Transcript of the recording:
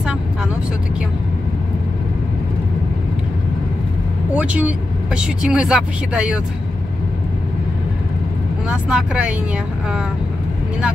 Оно все-таки очень ощутимые запахи дает. У нас на окраине, не на